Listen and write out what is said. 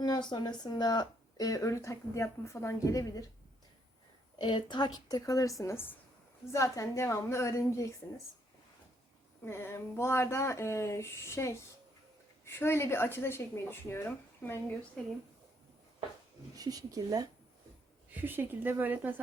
Bundan sonrasında ölü taklidi yapma falan gelebilir. Takipte kalırsınız. Zaten devamlı öğreneceksiniz. Bu arada şöyle bir açıda çekmeyi düşünüyorum. Hemen göstereyim. Şu şekilde. Şu şekilde böyle mesela.